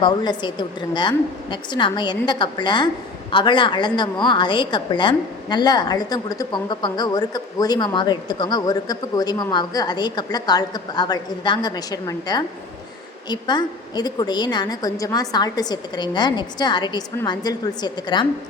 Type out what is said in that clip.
பவுலில் சேர்த்து விட்டுருங்க. நெக்ஸ்ட்டு நாம் எந்த கப்பில் அவலை அளந்தமோ அதே கப்பில் நல்லா அழுத்தம் கொடுத்து பொங்க பொங்க 1 கப் கோதுமை மாவு எடுத்துக்கோங்க. 1 கப்பு கோதுமை மாவுக்கு அதே கப்பில் 1/4 கப் அவல். இதுதாங்க மெஷர்மெண்ட்டு. இப்போ இது கூடயே நான் கொஞ்சமாக சால்ட்டு சேர்த்துக்கிறேங்க. நெக்ஸ்ட்டு 1/2 டீஸ்பூன் மஞ்சள் தூள் சேர்த்துக்கிறேன்.